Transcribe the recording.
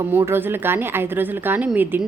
3 రోజులు కానీ 5 రోజులు కానీ మీ దిండు.